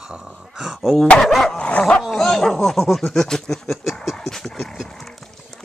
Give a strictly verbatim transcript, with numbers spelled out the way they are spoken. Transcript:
Oh. Oh.